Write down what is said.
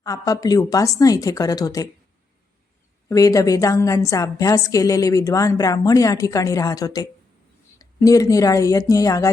आपापली उपासना इथे करत होते. वेद वेदांगांचा अभ्यास केलेले विद्वान ब्राह्मण या ठिकाणी राहत होते. निरनिराळे यज्ञ.